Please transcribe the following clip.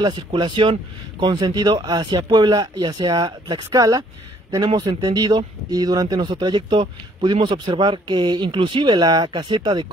La circulación con sentido hacia Puebla y hacia Tlaxcala. Tenemos entendido y durante nuestro trayecto pudimos observar que inclusive la caseta de